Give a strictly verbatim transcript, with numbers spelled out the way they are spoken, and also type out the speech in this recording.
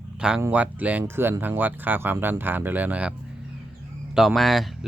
ทั้งวัดแรงเคลื่อนทั้งวัดค่าความต้านทานไปแล้วนะครับ ต่อมา